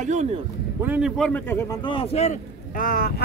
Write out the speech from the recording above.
Junior, un uniforme que se mandó a hacer a